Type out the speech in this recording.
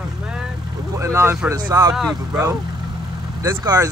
Man. We're putting on for the Saab people, bro. This car is